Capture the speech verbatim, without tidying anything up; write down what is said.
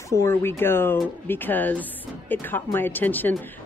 Before we go, because it caught my attention.